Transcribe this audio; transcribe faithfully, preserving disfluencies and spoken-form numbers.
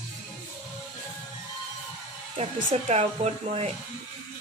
তাৰপিছত তাৰ ওপৰত মই।